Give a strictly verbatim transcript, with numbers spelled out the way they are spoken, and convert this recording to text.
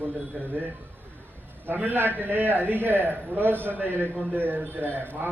கொண்டிருக்கிறது. தமிழ்நாட்டிலே அதிக உழவர் சந்தைகளை கொண்டு இருக்கிற.